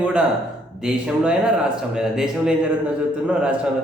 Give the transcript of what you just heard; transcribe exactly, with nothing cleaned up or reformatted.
కూడా దేశంలో అయినా రాష్ట్రంలో అయినా, దేశంలో ఏం జరుగుతుందో చూస్తున్నాం, రాష్ట్రంలో.